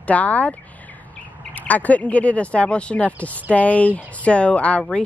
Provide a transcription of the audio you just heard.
Died. I couldn't get it established enough to stay, so I